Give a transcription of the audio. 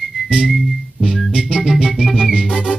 (no speech)